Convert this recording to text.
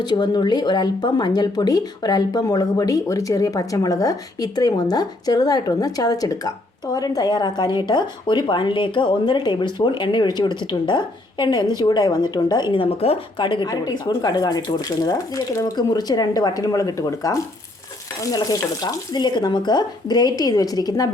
ചുവന്നുള്ളി, ഒരല്പം മഞ്ഞൾപ്പൊടി, ഒരല്പം മുളക് പൊടി, ഒരു ചെറിയ പച്ചമുളക്, ഇത്രയും ഒന്ന് ചെറുതായിട്ടൊന്ന് ചതച്ചെടുക്കാം. തോരൻ തയ്യാറാക്കാനായിട്ട് ഒരു പാനിലേക്ക് 1.5 ടേബിൾ സ്പൂൺ എണ്ണ ഒഴിച്ചു കൊടുത്തിട്ടുണ്ട്. എണ്ണയൊന്ന് ചൂടായി വന്നിട്ടുണ്ട്. ഇനി നമുക്ക് കടുക് ഇട്ട് 1 ടീസ്പൂൺ കടുകാണ് ഇട്ട് കൊടുക്കുന്നത്. ഇതിലേക്ക് നമുക്ക് മുറിച്ച് 2 വറ്റൽമുളക് ഇട്ട് കൊടുക്കാം. ഒന്ന് ഇളക്കി കൊടുക്കാം. ഇതിലേക്ക് നമുക്ക് ഗ്രേറ്റ് ചെയ്ത് വെച്ചിരിക്കുന്ന